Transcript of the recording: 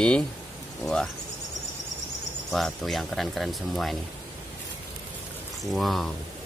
Wah, batu yang keren-keren semua ini. Wow.